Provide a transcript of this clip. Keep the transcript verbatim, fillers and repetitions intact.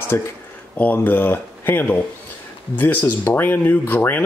On the handle. This is brand new granite.